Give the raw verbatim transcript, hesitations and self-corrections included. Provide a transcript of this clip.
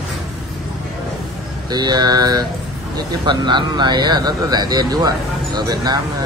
Thì cái, cái phần ăn này rất là rẻ tiền chú ạ. Ở Việt Nam.